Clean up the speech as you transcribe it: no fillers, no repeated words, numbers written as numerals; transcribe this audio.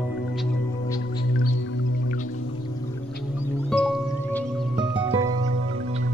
(no speech)